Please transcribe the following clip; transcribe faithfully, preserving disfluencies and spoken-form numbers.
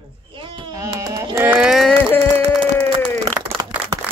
Yay! Hey.